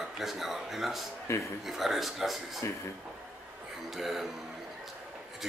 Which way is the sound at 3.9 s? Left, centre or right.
Centre.